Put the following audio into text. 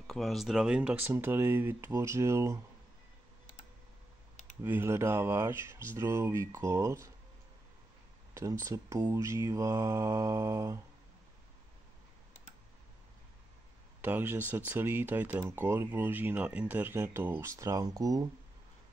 Tak vás zdravím, tak jsem tady vytvořil vyhledávač, zdrojový kód. Ten se používá tak, že se celý tady ten kód vloží na internetovou stránku.